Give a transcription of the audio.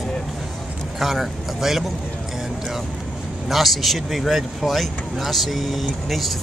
Connor available, and Nasi should be ready to play. Nasi needs to